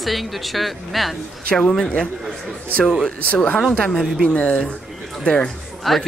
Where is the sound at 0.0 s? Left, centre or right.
Centre.